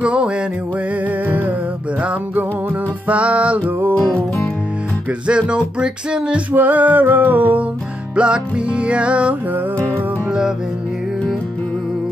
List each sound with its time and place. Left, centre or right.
0.0 s music: centre
1.2 s music: right
3.1 s music: right
5.2 s music: centre
6.5 s music: right
8.2 s music: centre